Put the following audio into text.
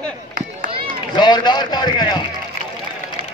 زوردار تاڑیاں یار۔